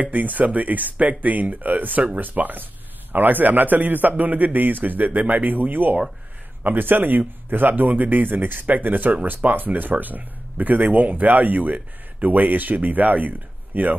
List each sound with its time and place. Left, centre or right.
0.0 s a man's voice: right